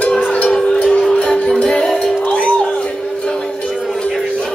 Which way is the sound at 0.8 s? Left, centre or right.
Centre.